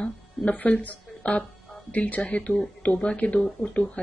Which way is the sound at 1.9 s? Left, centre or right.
Left.